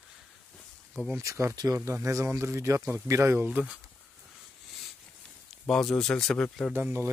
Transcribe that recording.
Babam çıkartıyor orada. Ne zamandır video atmadık. Bir ay oldu. Bazı özel sebeplerden dolayı.